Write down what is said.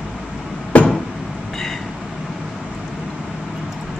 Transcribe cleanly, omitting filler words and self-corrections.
(no speech)